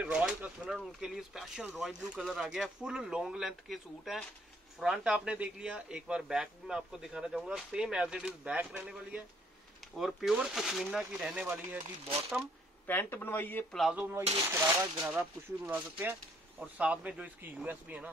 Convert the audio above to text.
Royal customer उनके लिए special royal blue colour आ गया। Full long length के सूट है। फ्रंट आपने देख लिया, एक बार बैक भी मैं आपको दिखाना चाहूंगा। Same as it is back रहने वाली है और प्योर पश्मीना की रहने वाली है जी। बॉटम पैंट बनवाइए, प्लाजो बनवाइए, शरारा गरारा कुछ भी बनवा सकते हैं। और साथ में जो इसकी यूएसबी है ना।